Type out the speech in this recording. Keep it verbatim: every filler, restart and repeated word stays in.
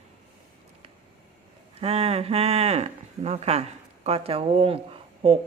ห้าห้าเนาะค่ะ ก็จะวงหก